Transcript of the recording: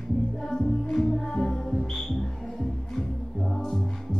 It doesn't even matter. I heard you go.